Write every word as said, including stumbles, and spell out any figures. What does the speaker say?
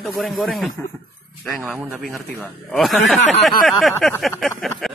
Atau goreng-goreng nih? Saya ngelamun tapi ngerti lah. Oh.